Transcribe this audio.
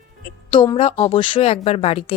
তোমরা অবশ্যই একবার বাড়িতে।